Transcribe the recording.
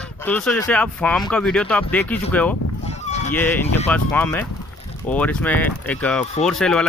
तो दोस्तों जैसे आप फार्म का वीडियो तो आप देख ही चुके हो, ये इनके पास फार्म है और इसमें एक फोर सेल वाला।